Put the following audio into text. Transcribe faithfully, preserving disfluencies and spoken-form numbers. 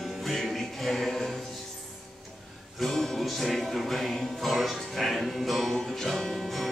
Really cares? Who will save the rainforest and all the jungle?